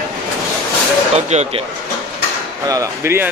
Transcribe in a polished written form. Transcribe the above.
Okay okay, அதான் பிரியாணி.